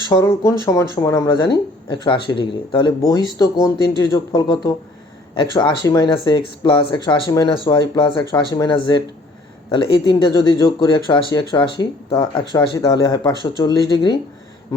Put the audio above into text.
সরল কোণ সমান সমান আমরা জানি 180 ডিগ্রি। তাহলে বহিস্থ কোণ তিনটির যোগফল কত? 180 minus x plus 180 minus Y plus 180 minus Z. তাহলে এই তিনটা যদি যোগ করি 180 180 তা 180, তাহলে হয় 540 ডিগ্রি।